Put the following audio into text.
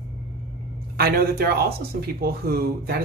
I know that there are also some people who that